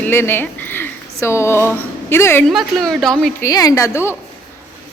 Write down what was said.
ಇಲ್ಲೇ. ಸೊ ಇದು ಹೆಣ್ಮಕ್ಳು ಡಾಮಿಟ್ರಿ ಆ್ಯಂಡ್ ಅದು.